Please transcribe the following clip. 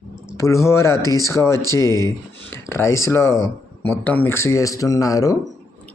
పులిహోర తీసుకువచ్చి రైస్లో మొత్తం మిక్స్ చేస్తున్నారు.